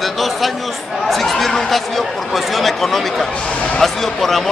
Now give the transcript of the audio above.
De 2 años, Six Beer nunca ha sido por cuestión económica, ha sido por amor.